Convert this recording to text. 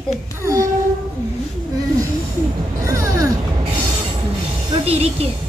ഇരിക്ക്.